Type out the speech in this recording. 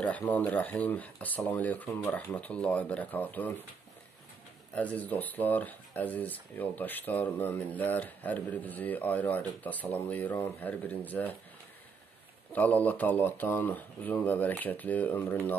Bismillahirrahmanirrahim. Esselamu aleyküm və rəhmətullahi və bərəkatuhu. Əziz dostlar, əziz yoldaşlar, möminlər, hər birinizi ayrı-ayrılıqda salamlayıram. Hər birinizə Allah Taala'dan uzun və bərəkətli ömrün.